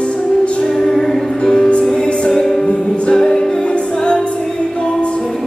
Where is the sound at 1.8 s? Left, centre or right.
Centre.